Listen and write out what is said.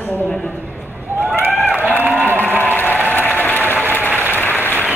Vorbereitet.